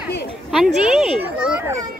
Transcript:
हां जी।